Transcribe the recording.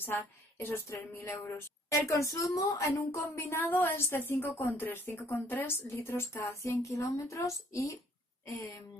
Esos 3.000 euros. El consumo en un combinado es de 5,3 litros cada 100 kilómetros y